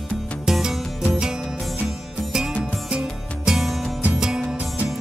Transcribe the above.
(no speech)